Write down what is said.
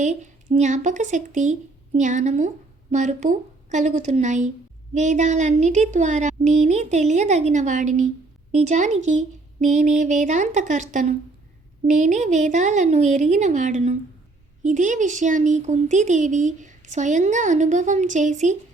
జ్ఞాపక శక్తి, జ్ఞానము, మరుపు కలుగుతున్నాయి. వేదాలన్నిటి ద్వారా నేనే తెలియదగిన వాడిని. నిజానికి నేనే వేదాంతకర్తను, నేనే వేదాలను ఎరిగిన వాడను. ఇదే విషయాన్ని కుంతీదేవి స్వయంగా అనుభవం చేసి.